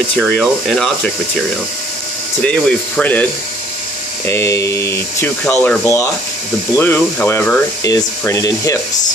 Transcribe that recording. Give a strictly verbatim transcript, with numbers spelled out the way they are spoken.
Material and object material. Today we've printed a two-color block. The blue, however, is printed in HIPS.